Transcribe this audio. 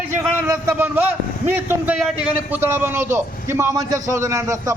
पैसे घालून रस्ता बनवा, मी तुमचा या ठिकाणी पुतळा बनवतो की मामांच्या सौजन्याने रस्ता.